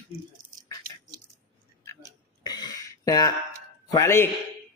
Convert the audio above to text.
นะฮะแขวนอะไรอีก